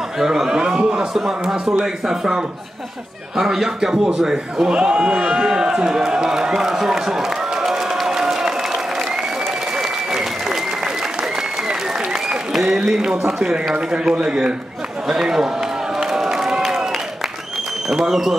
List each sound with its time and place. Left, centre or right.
0.2 s a sound: centre
1.4 s a man's voice: centre
9.8 s applause: centre
12.1 s applause: centre
13.4 s a man's voice: centre
16.0 s a sound: centre
17.8 s a man's voice: centre